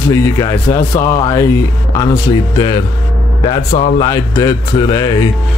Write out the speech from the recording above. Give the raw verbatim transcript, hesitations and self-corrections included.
You guys, that's all I honestly did. That's all I did today.